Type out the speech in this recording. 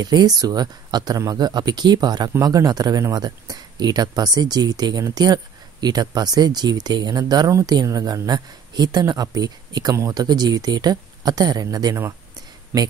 රේසුව අතරමඟ අපි කී පාරක් මග නතර වෙනවද? ඊටත් පස්සේ ජීවිතය ගැන දරුණු තීරණ ගන්න හිතන අපි එක මොහොතක ජීවිතේට අතහැරෙන්න දෙනවා. මේ.